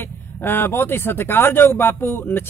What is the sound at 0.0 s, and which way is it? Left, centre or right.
Speech, left.